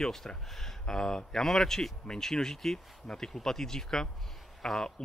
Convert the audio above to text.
Ostrá. A já mám radši menší nožíky na ty chlupatý dřívka a u